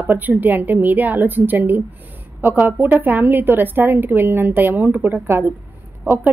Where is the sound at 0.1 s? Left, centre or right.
Right.